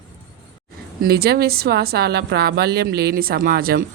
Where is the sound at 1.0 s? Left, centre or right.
Right.